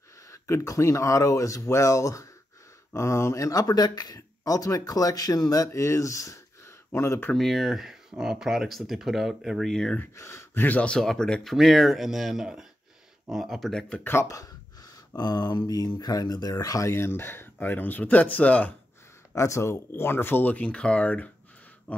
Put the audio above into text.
Good clean auto as well. And Upper Deck Ultimate Collection, that is one of the premier products that they put out every year. There's also Upper Deck Premier, and then Upper Deck the Cup, being kind of their high-end items. But that's a wonderful looking card.